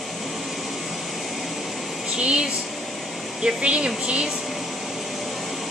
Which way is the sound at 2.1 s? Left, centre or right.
Right.